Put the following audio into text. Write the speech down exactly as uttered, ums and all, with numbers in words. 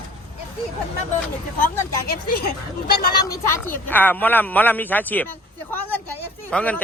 FC เพิ่นมาเบิ่งนี่สิขอเงินจาก FC มันเป็นหมอลำวิชาชีพ อ่าหมอลำหมอลำมิชาชีพ สิขอเงินจาก FC ขอเงิน